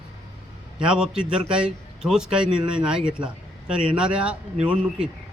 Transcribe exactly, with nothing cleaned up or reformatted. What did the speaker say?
ह्या बाबतीत जर काही ठोस काही निर्णय नाही घेतला तर येणाऱ्या निवडणुकीत.